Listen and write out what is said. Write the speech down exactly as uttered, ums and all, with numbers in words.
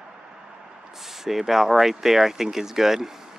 Let's see, about right there I think is good.